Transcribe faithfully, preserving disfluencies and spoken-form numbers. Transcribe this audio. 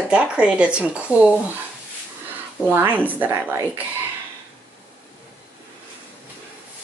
That created some cool lines that I like.